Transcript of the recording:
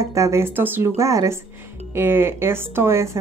De estos lugares, esto es